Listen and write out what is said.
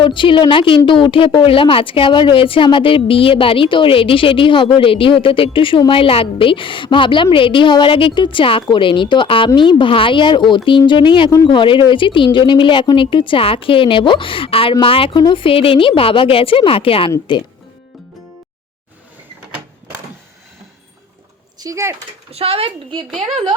করছিল না, কিন্তু উঠে পড়লাম। আজকে আবার রয়েছে আমাদের বিয়ে বাড়ি, তো রেডি সেডি হব। রেডি হতে তো একটু সময় লাগবেই। ভাবলাম রেডি হওয়ার আগে একটু চা করে নিই। তো আমি, ভাই আর ও তিনজনেই এখন ঘরে রয়েছি। তিনজনে মিলে এখন একটু চা খেয়ে নেব। আর মা এখনও ফেরেনি, বাবা গেছে মাকে আনতে। ঠিক আছে, সবে বেরোলো।